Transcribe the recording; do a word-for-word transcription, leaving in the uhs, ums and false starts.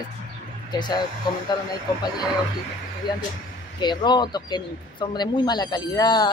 Que ya comentaron ahí compañeros y estudiantes, que rotos, que son de muy mala calidad.